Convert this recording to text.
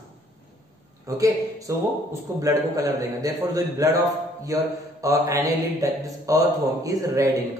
Okay, so वो उसको blood को colour देगा। Therefore the blood of your annelid, that is earthworm, is red in.